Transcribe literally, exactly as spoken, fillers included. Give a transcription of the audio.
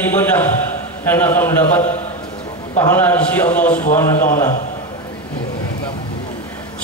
Ibadah dan akan mendapat pahala di sisi Allah Subhanahu wa taala.